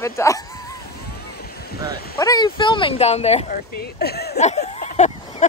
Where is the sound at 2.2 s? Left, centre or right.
Centre.